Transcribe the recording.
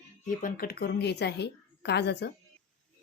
हे पण कट करून घ्यायचं आहे काजाचं.